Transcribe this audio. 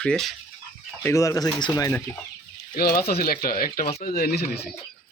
Fresh. এগুলোর কাছে কিছু নাই নাকি? এগুলো বাচ্চা ছিল একটা, একটা বাচ্চা যে নিচে দিছি।